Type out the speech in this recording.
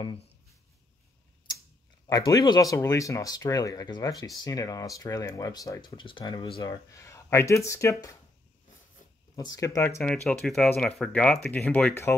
I believe it was also released in Australia, because I've actually seen it on Australian websites, which is kind of bizarre. I did skip. Let's skip back to NHL 2000. I forgot the Game Boy Color.